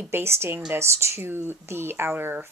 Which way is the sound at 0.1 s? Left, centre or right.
Right.